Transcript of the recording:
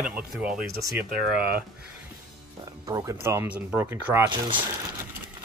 Haven't looked through all these to see if they're broken thumbs and broken crotches.